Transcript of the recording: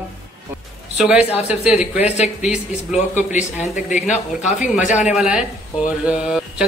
So guys, आप सबसे request है प्लीज़ इस ब्लॉग को प्लीज़ एंड तक देखना और काफ़ी मज़ा आने वाला है। और।